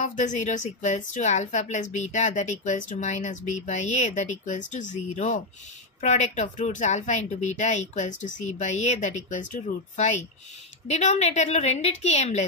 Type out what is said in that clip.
Of the zeros equals to alpha plus beta, that equals to minus b by a, that equals to 0. Product of roots alpha into beta equals to c by a, that equals to root 5. డినామినేటర్లో రెండిటికి ఏం లేదు.